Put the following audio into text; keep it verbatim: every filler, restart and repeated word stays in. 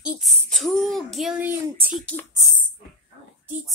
It's two gillion tickets. It's.